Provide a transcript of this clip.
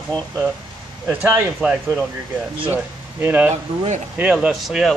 Want the Italian flag put on your gun. So, you know. Like Beretta. Yeah, that's, yeah.